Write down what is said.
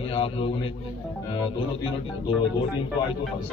आप लोगों ने दोनों तीनों दो टीम को आज तो।